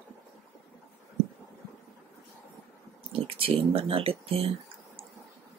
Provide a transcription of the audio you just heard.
एक चेन बना लेते हैं।